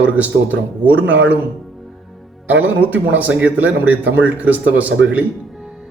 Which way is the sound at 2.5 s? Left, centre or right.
Right.